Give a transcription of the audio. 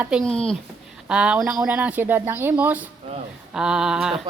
Ating unang-una ng siyudad ng Imus.